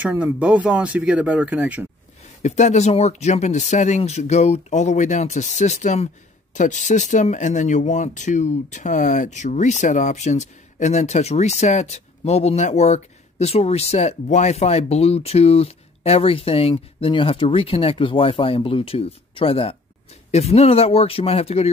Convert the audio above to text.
Turn them both on, see if you get a better connection. If that doesn't work, jump into settings, go all the way down to system, touch system, and then you'll want to touch reset options, and then touch reset mobile network. This will reset Wi-Fi, Bluetooth, everything. Then you'll have to reconnect with Wi-Fi and Bluetooth. Try that. If none of that works, you might have to go to your